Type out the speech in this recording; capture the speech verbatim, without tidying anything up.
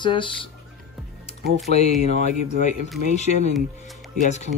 Hopefully, you know, I give the right information and you guys can.